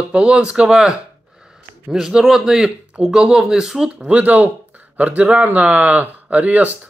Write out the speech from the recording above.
Полонского Международный уголовный суд выдал ордера на арест.